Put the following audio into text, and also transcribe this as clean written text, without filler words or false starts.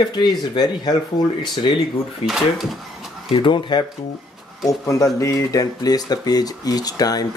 PDFTray is very helpful. It's a really good feature. You don't have to open the lid and place the page each time.